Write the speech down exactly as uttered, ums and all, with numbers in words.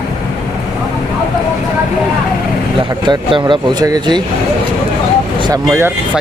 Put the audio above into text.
হাঁটতে হাঁটতে আমরা পৌঁছে গেছি শ্যামবাজার।